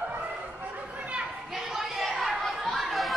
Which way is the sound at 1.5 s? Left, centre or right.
Centre.